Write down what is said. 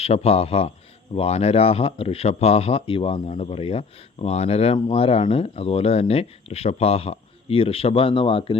ഋഷഭാഹ, വാനരാഹ ഋഷഭാഹ ഇവ എന്നാണ് പറയുക. വാനരന്മാരാണ്. അതുപോലെ തന്നെ ഋഷഭാഹ. ഈ ഋഷഭ എന്ന വാക്കിന്